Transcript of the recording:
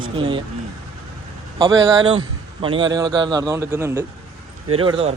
അപ്പോൾ ഏതായാലും പണി കാര്യങ്ങളൊക്കെ നടന്നുകൊണ്ടിരിക്കുന്നുണ്ട്. ഇവർ ഇവിടുത്തെ.